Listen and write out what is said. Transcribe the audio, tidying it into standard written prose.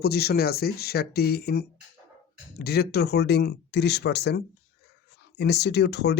পজিশনে আছে। শেয়ারটি in director holding 30%, institute holding.